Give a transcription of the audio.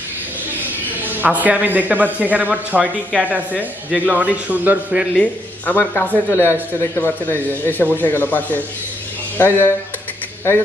আজকে আমি দেখতে পাচ্ছি এখানে আমার 6টি ক্যাট আছে, যেগুলো অনেক সুন্দর ফ্রেন্ডলি, আমার কাছে চলে আসছে, দেখতে পাচ্ছেন এই যে এসে বসে গেল পাশে। এই যে, এই যে।